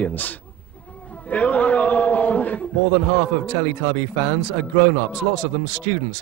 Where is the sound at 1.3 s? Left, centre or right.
Left.